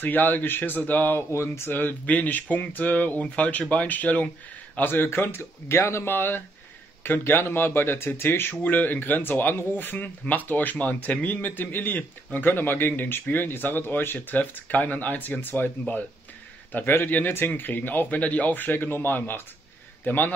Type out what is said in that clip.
Materialgeschisse da und wenig Punkte und falsche Beinstellung. Also ihr könnt gerne mal bei der TT-Schule in Grenzau anrufen, macht euch mal einen Termin mit dem Illy, dann könnt ihr mal gegen den spielen. Ich sage euch, ihr trefft keinen einzigen zweiten Ball. Das werdet ihr nicht hinkriegen, auch wenn er die Aufschläge normal macht. Der Mann